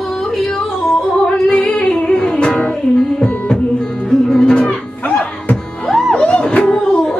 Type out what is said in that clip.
You need. Come on.